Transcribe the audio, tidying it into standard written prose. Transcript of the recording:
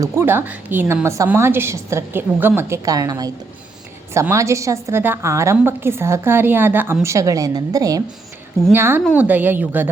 ಕೂಡ ಈ ನಮ್ಮ ಸಮಾಜಶಾಸ್ತ್ರಕ್ಕೆ ಉಗಮಕ್ಕೆ ಕಾರಣವಾಯಿತು. ಸಮಾಜಶಾಸ್ತ್ರದ ಆರಂಭಕ್ಕೆ ಸಹಕಾರಿಯಾದ ಅಂಶಗಳೇನೆಂದರೆ ಜ್ಞಾನೋದಯ ಯುಗದ.